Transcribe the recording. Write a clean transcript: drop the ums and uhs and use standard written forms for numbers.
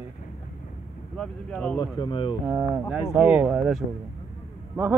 Bu da bizim yaralımız. Allah köməyi olsun. Hə, sağ ol, əyləş orada.